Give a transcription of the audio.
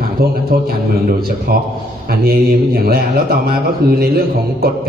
พวกนักโทษการเมืองโดยเฉพาะ อันนี้อย่างแรกแล้วต่อมาก็คือในเรื่องของกฎ